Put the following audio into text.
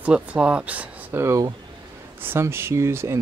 Flip-flops. So some shoes in